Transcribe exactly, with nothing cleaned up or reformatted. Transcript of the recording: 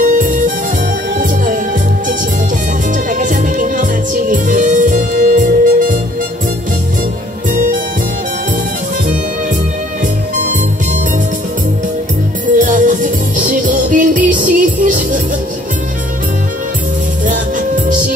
多谢各位支持，多谢晒，祝大家身体健康，万事如意。爱是无边的心事，爱是。